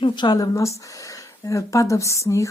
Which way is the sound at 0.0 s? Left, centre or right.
Left.